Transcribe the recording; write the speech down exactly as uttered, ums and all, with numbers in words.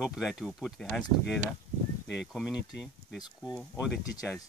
Hope that we will put the hands together, the community, the school, all the teachers.